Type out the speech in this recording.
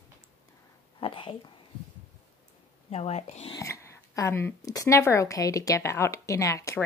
But hey, you know what? It's never okay to give out inaccurate